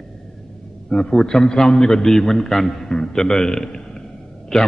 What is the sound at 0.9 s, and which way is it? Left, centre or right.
A man's voice, centre.